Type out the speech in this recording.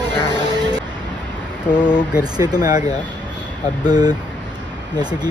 तो घर से तो मैं आ गया। अब जैसे कि।